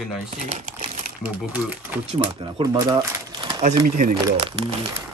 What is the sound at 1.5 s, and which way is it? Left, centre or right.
Speech, centre.